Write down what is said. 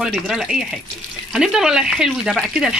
ولا بيجرى لها اي حاجة. هنفضل ولا الحلو ده بقى كده.